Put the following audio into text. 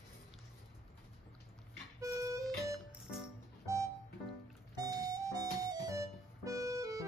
(no speech)